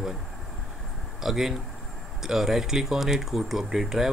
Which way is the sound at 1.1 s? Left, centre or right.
Centre.